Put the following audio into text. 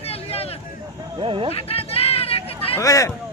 হয়ে গেছে।